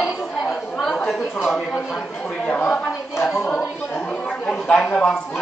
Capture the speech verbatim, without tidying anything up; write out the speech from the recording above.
ওর চাইতে ছোট। আমি এবার থার্টি করে গিয়ে আমার এখনো কোন ডাইন না বাম।